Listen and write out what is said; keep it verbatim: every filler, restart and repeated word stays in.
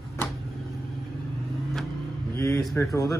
ये इस पे ट्राउज़र।